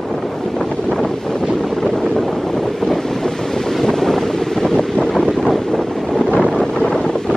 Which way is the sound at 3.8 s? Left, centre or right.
Centre.